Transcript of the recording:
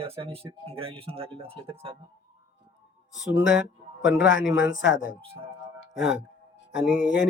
असं आणि ग्रॅज्युएशन झालेलं असले तरी चालेल. सुंदर पण राहणीमान साधं. हां, आणि.